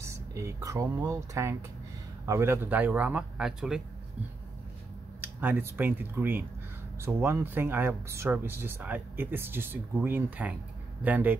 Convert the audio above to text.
A Cromwell tank without the diorama actually, and it's painted green. So one thing I have observed is it is just a green tank. Then they